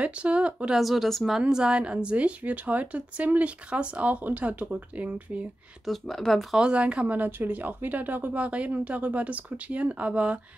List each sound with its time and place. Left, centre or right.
0.0 s a woman's voice: right
0.7 s speech: centre
1.5 s a woman's voice: centre
5.9 s speech: centre
6.5 s a woman's voice: centre
7.2 s speech: right